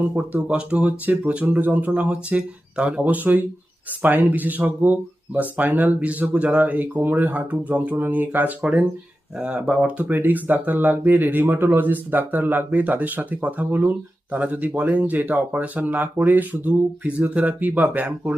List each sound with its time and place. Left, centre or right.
0.1 s speech: right